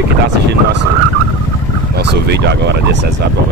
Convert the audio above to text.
Que está assistindo nosso vídeo agora desse exato momento.